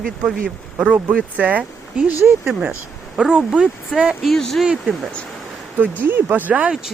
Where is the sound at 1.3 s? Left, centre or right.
Right.